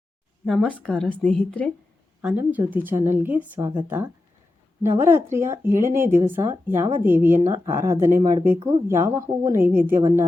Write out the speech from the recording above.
ನಮಸ್ಕಾರ ಸ್ನೇಹಿತರೆ, ಅನಮ್ ಜ್ಯೋತಿ ಚಾನಲ್ಗೆ ಸ್ವಾಗತ. ನವರಾತ್ರಿಯ ಏಳನೇ ದಿವಸ ಯಾವ ದೇವಿಯನ್ನು ಆರಾಧನೆ ಮಾಡಬೇಕು, ಯಾವ ಹೂವು ನೈವೇದ್ಯವನ್ನು